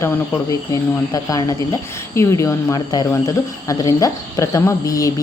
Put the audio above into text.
ಕೊಡಬೇಕು ಎನ್ನುವಂಥ ಕಾರಣದಿಂದ ಈ ವಿಡಿಯೋವನ್ನು ಮಾಡ್ತಾ ಇರುವಂಥದ್ದು. ಅದರಿಂದ ಪ್ರಥಮ BA.